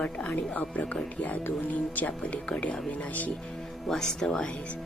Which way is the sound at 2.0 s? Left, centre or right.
Left.